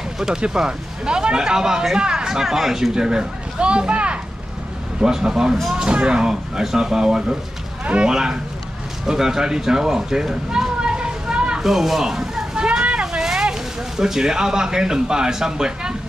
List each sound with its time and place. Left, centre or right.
0.5 s speech: centre
5.0 s speech: centre
5.8 s speech: right
7.8 s speech: right
8.1 s speech: centre
10.8 s a sound: right
11.6 s speech: centre
12.5 s a sound: right